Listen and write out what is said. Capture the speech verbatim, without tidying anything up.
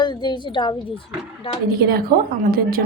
দিয়েছি, ডাবই দিয়েছি। এদিকে দেখো আমাদের জন্য।